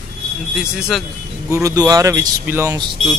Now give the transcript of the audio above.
This is a Gurudwara which belongs to